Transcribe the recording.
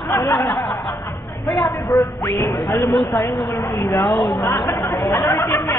May happy birthday. Alam mo, sayang na walang ilaw. No? Ano yung.